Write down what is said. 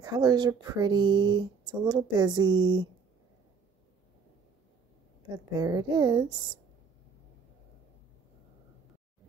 Colors are pretty. It's a little busy, but there it is.